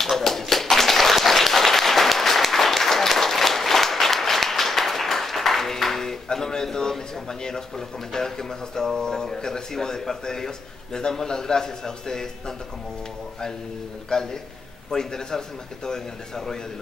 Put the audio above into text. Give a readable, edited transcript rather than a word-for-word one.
Muchas gracias. A nombre de todos mis compañeros, por los comentarios que recibo de parte de ellos, les damos las gracias a ustedes, tanto como al alcalde, por interesarse más que todo en el desarrollo de los